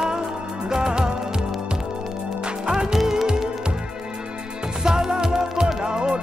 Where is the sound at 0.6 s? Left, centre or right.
Centre.